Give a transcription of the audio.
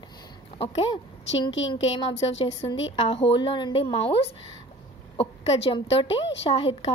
Okay, Chinki ఇంకేం observe చేస్తుంది? ఆ హోల్లో నుండి మౌస్ ఒక్క జంప్ తోటి షాహిద్.